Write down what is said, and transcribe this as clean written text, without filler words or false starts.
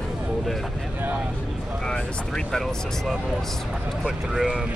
Pulled it. His three pedal assist levels, put through them.